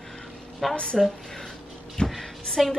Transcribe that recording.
Nossa, sem